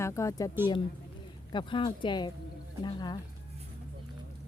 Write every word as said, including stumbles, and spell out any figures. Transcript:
ก็จะเตรียม กับข้าวแจกนะคะ